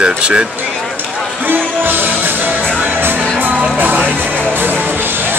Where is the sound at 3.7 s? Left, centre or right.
Right.